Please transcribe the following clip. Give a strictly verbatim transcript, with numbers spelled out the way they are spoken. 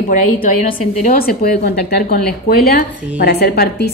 Por ahí todavía no se enteró, se puede contactar con la escuela Sí. para ser partícipe.